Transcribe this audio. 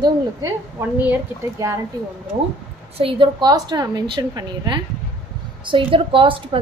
உங்களுக்கு 1 இயர் கிட்ட கேரண்டி வந்துடும். ஸோ இதோட காஸ்ட்டை நான் மென்ஷன் பண்ணிடுறேன். ஸோ இதோட காஸ்ட்.